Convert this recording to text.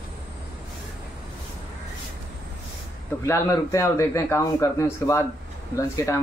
तो फिलहाल मैं रुकते हैं और देखते हैं, काम वाम करते हैं, उसके बाद लंच के टाइम।